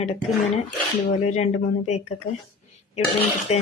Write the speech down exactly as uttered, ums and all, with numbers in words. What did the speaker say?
ഇടയ്ക്ക് ഇങ്ങനെ ഇതുപോലെ ഒരു രണ്ട് മൂന്ന് പേക്കൊക്കെ എവിടെയും കിട്ടുക.